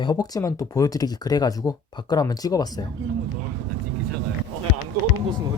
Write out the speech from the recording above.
허벅지만 또 보여드리기 그래가지고 밖을 한번 찍어봤어요. 안 더러운 곳은.